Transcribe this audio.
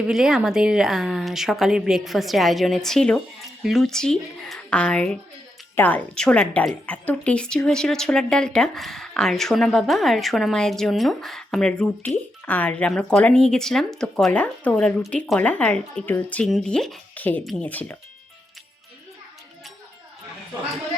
টেবিলে আমাদের সকালের ব্রেকফাস্টের আয়োজনে ছিল লুচি আর ডাল, ছোলার ডাল। এত টেস্টি হয়েছিল ছোলার ডালটা। আর সোনা বাবা আর সোনা মায়ের জন্য আমরা রুটি আর আমরা কলা নিয়ে গেছিলাম, তো কলা, তো ওরা রুটি কলা আর একটু চিনি দিয়ে খেয়ে নিয়েছিল।